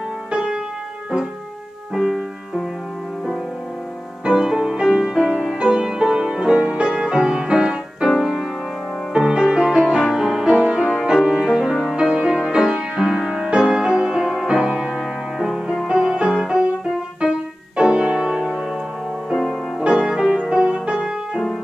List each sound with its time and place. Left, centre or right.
0.3 s music: centre
2.0 s music: centre
4.2 s music: centre
19.8 s music: centre